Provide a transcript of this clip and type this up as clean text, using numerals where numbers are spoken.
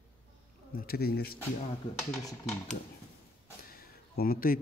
那这个应该是第二个，这个是第一个。我们对。